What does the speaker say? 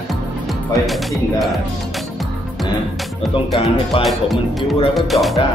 point cutting ได้ นะเราต้องการให้ปลายผมมันพิ้วเราก็เจาะได้